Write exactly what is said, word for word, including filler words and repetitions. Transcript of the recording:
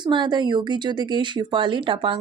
ಮಾದ ಯೋಗಿ ಜೊತೆಗೆ ಶಿಫಾಲಿ ಟಪಾಂಗ್.